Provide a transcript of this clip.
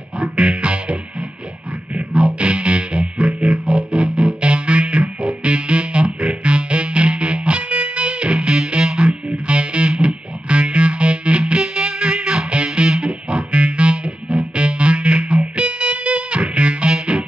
(no speech)